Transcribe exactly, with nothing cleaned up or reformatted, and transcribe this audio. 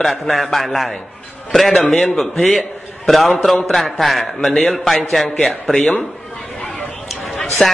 ប្រាថ្នាបានឡើយ។ ព្រះដ៏មានពភាកព្រះអង្គទ្រង់ត្រាស់ថា មនាលបញ្ចង្គៈព្រាហ្មណ៍។